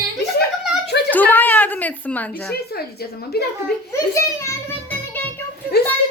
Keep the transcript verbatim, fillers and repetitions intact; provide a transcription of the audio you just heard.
Bir şey çocuk Tuğba yardım etsin bence. Bir şey söyleyeceğiz ama bir dakika bir Bir şey yardım etmene gerek yok. Çünkü ben